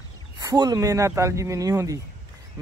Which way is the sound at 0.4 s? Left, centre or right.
Centre.